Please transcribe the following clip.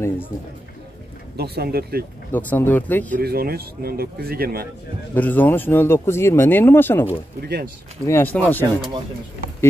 94'lik. 94'lik. 113 09 20. 113 09 20. Neyni mashina bu? Urganch. Urganchni mashina. Mashina.